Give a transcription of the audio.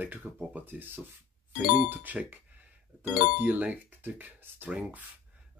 Electrical properties. So failing to check the dielectric strength.